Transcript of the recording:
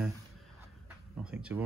Nothing to worry.